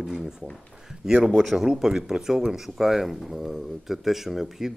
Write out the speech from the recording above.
Благодійні фонди. Є робоча група, відпрацьовуємо, шукаємо те, що необхідно.